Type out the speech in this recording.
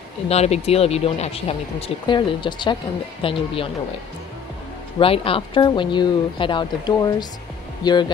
Not a big deal if you don't actually have anything to declare, they'll just check and then you'll be on your way. Right after, when you head out the doors, you're